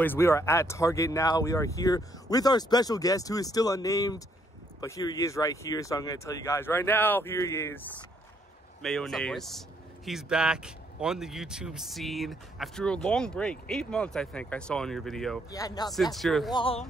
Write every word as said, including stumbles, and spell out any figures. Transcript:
We are at Target now. We are here with our special guest who is still unnamed, but here he is right here. So I'm gonna tell you guys right now, here he is, Mayonnaise. He's back on the YouTube scene after a long break, eight months, I think I saw in your video. Yeah, not since you're long.